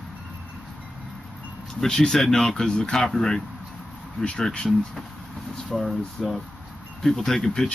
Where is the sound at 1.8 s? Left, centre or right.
Centre.